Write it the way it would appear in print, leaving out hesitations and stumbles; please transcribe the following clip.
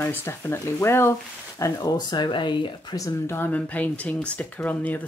Most definitely will. And also a Prism Diamond Painting sticker on the other